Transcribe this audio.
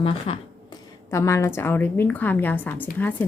มาค่ะ ต่อมาเราจะเอาริบบิ้นความยาว 35 เซน